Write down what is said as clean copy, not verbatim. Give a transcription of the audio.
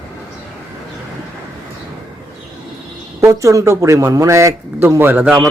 প্রচন্ড পরিমাণ, মনে হয় একদম ময়লা। আমার।